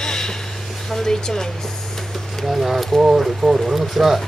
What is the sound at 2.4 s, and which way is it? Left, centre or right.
Speech, centre.